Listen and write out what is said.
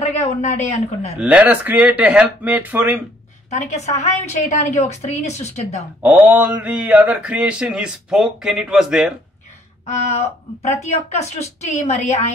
ఒంటరిగా ఉన్నాడే అనుకున్నారు. Let us create a helpmate for him. తనకి సహాయం చేయటానికి ఒక స్త్రీని సృష్టిద్దాం. All the other creation, he spoke and it was there. ప్రతి ఒక్క సృష్టి మరి ఆయన.